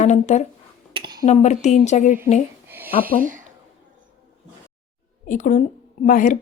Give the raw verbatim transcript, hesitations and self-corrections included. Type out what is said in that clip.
त्यानंतर नंबर तीनच्या गेटने आपण इकडून बाहेर.